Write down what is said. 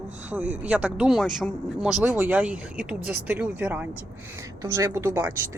Я так думаю, що, можливо, я їх і тут застелю в віранді. То вже я буду бачити.